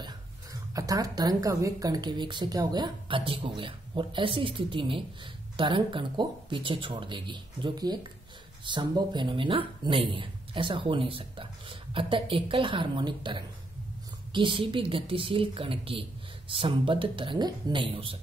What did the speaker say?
अर्थात तरंग का वेग कण के वेग से क्या हो गया, अधिक हो गया, और ऐसी स्थिति में तरंग कण को पीछे छोड़ देगी, जो कि एक संभव फेनोमेना नहीं है, ऐसा हो नहीं सकता। अतः एकल हार्मोनिक तरंग किसी भी गतिशील कण की संबद्ध तरंग नहीं हो सकती।